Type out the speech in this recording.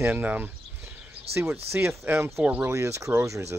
And see if M4 really is corrosion resistant.